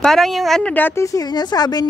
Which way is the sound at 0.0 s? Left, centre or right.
Centre.